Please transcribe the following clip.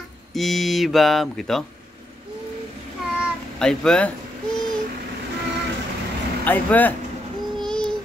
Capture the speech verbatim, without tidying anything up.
Iba gitu. Aipa. Aipa.